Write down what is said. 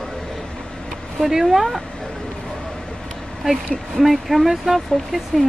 What do you want? My camera's not focusing.